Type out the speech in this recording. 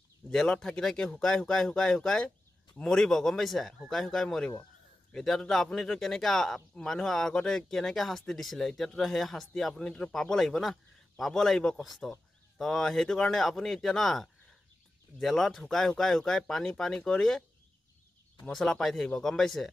জেলত থাকি থাকি শুকাই শুকাই শুকাই শুকাই মৰিব, গম পাইছে? শুকাই শুকাই মৰিব। এতিয়াতো আপুনিতো কেনেকৈ মানুহৰ আগতে কেনেকৈ শাস্তি দিছিলে, এতিয়াতো সেই শাস্তি আপুনিতো পাব লাগিব না, পাব লাগিব কষ্ট। তো সেইটো কাৰণে আপুনি এতিয়া না জেলত শুকাই শুকাই শুকাই পানী পানী কৰি মছলা পাই থাকিব, গম পাইছে?